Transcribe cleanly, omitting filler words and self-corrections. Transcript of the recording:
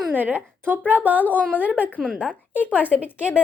Toprağa bağlı olmaları bakımından ilk başta bitkiye.